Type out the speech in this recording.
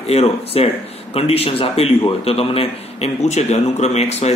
Arrow Z conditions આપેલી હોય તો તમને એમ પૂછે કે અનુક્રમે એક્સ, વાય.